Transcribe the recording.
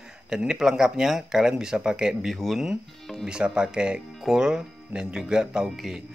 Dan ini pelengkapnya, kalian bisa pakai bihun, bisa pakai kol, dan juga tauge.